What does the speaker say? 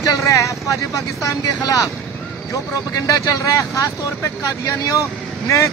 चल रहा है अफवाज पाकिस्तान के खिलाफ जो प्रोपेगेंडा चल रहा है, ख़ास तौर पे कादियानियों ने।